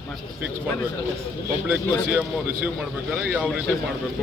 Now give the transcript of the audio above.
Fix ಮಾಡಬೇಕು. Public CM receive ಮಾಡ್ಬೇಕಾದ್ರೆ ಯಾವ ರೀತಿ ಮಾಡಬೇಕು.